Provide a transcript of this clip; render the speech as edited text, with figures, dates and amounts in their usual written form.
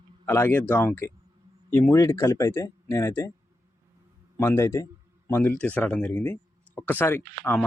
అలాగే దోమకి, ఈ మూడింటికి కలిపి అయితే నేనైతే మందులు తీసుకురావడం జరిగింది. ఒక్కసారి ఆ.